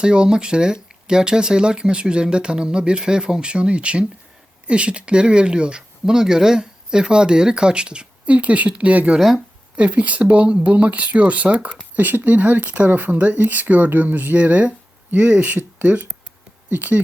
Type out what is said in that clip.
Sayı olmak üzere gerçel sayılar kümesi üzerinde tanımlı bir f fonksiyonu için eşitlikleri veriliyor. Buna göre fa değeri kaçtır? İlk eşitliğe göre fx'i bulmak istiyorsak eşitliğin her iki tarafında x gördüğümüz yere y eşittir 2.